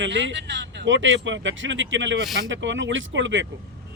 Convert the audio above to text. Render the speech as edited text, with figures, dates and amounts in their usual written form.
ಕೋಟೆಯ ದಕ್ಷಿಣ ದಿಕ್ಕಿನಲ್ಲಿರುವ ಕಂದಕವನ್ನು ಉಳಿಸಿಕೊಳ್ಬೇಕು.